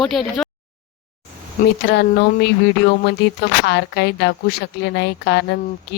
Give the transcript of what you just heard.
मित्रांनो, मी व्हिडिओमध्ये तर फार काही दाखवू शकले नाही, कारण की.